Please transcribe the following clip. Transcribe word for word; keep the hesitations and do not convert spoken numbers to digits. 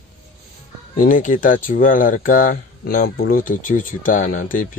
Ini kita jual harga enam puluh tujuh juta, nanti.